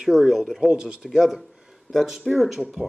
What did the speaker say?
Material that holds us together. That spiritual part.